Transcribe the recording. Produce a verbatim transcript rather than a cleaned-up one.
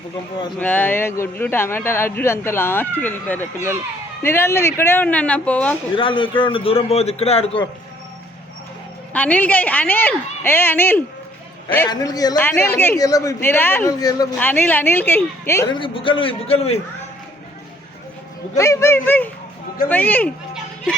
భూకంపం వాసన. ఆ, ఈడ గుడ్లు, టమాటాలు. అర్జుడు అంత లాస్ట్కి వెళ్ళిపోయారు పిల్లలు. నిరాలు, నువ్వు ఇక్కడే ఉన్నా, నా పోవాకు. నిరాలు, నువ్వు ఇక్కడ ఉండు, దూరం పోవద్దు, ఇక్కడే ఆడుకో. అనిల్ గై, అనిల్, ఏ అనిల్. ఏ, అనిల్కి ఎల్ల. అనిల్ గై. ఎల్ల పోయి, నిరాల్. అనిల్కి ఎల్ల పోయి. అనిల్, అనిల్ గై, ఏయ్. అనిల్కి బుగ్గలు పోయి, బుగ్గలు పోయి, బుగ్గలు. పోయి పోయి పోయి. బుగ్గలు. పోయి.